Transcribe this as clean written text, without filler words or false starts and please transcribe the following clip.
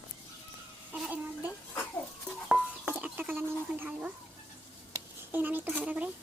এবার এর মধ্যে এই যে একটা কালার নিয়ে আমি এখন ঢালবো। এখানে আমি একটু হালকা করে।